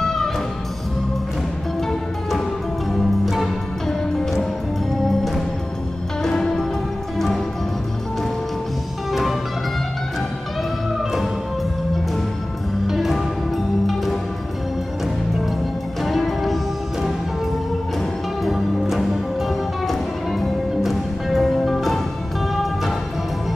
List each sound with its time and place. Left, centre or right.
0.0 s music: centre
2.9 s music: centre
9.1 s music: centre
12.8 s music: centre
16.0 s music: centre
18.4 s music: centre